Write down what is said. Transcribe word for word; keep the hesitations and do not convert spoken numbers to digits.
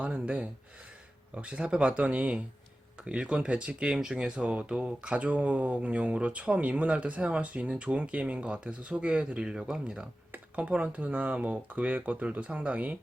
하는데 역시 살펴봤더니 그 일꾼 배치 게임 중에서도 가족용으로 처음 입문할 때 사용할 수 있는 좋은 게임인 것 같아서 소개해 드리려고 합니다. component나 뭐 그 외의 것들도 상당히.